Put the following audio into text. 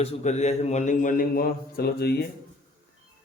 શું કરી રહ્યા છે મોર્નિંગમાં, ચલો જોઈએ.